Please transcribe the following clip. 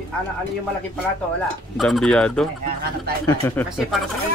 Ano yung malaking plato? Wala. Dambiyado. Hanap tayo. Kasi para sa